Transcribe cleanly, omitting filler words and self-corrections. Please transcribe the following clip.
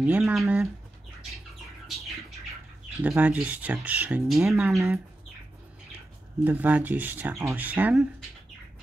Nie mamy. 23 nie mamy. 28.